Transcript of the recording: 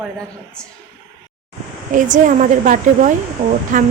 পরে দেখা হচ্ছে। এই যে আমাদের বার্থডে বয়, ও ঠাম্মি।